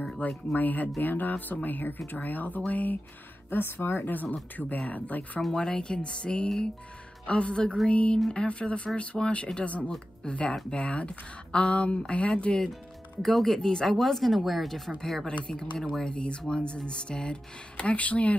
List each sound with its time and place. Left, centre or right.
0.2 s speech: left
3.4 s speech: left
4.1 s speech: left
5.4 s speech: centre
13.2 s speech: centre
15.2 s speech: centre